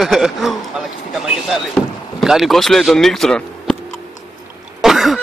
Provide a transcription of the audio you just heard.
Μαλακιστήκαμε αρκετά λίγο. Κάνει cosplay τον Νίκτρον.